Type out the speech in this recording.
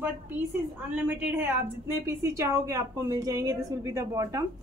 But pieces unlimited है, आप जितने पीसेस चाहोगे आपको मिल जाएंगे। This will be the bottom.